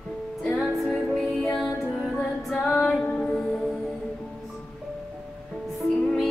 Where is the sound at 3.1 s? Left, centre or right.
Centre.